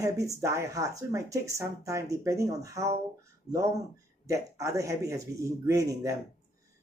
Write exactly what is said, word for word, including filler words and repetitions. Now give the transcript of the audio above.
Habits die hard, so it might take some time depending on how long that other habit has been ingrained in them.